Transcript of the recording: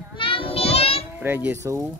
ក្នុងនាម ព្រះយេស៊ូវ។